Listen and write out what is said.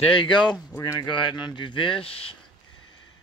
There you go. We're going to go ahead and undo this.